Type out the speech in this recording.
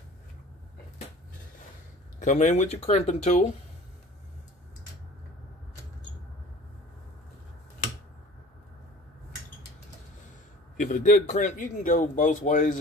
Come in with your crimping tool. Give it a good crimp. You can go both ways.